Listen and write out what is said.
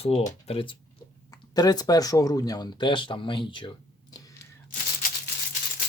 30, 31 грудня вони теж там магічили.